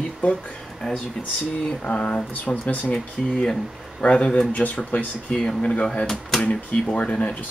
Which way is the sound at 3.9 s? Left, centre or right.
Left.